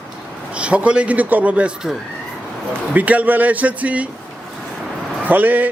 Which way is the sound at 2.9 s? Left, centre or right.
Centre.